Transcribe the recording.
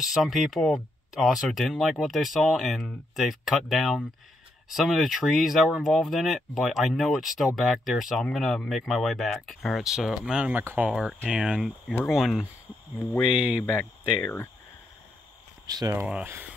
Some people also didn't like what they saw, and they've cut down some of the trees that were involved in it, but I know it's still back there, so I'm gonna make my way back. All right, so I'm out of my car, and we're going way back there. So,